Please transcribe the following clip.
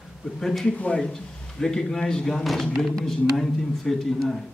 But Patrick White recognized Gandhi's greatness in 1939.